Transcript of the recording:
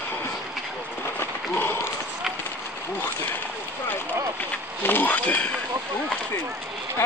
Ух ты! Ух ты! Ух ты!